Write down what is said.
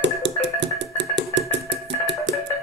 (no speech)